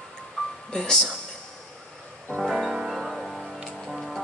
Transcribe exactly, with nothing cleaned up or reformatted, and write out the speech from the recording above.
Bésame.